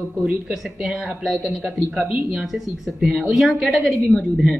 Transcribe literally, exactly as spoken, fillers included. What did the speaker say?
को रीड कर सकते हैं, अप्लाई करने का तरीका भी यहाँ से सीख सकते हैं और यहाँ कैटेगरी भी मौजूद है।